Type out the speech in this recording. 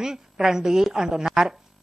రండి అంటున్నారు.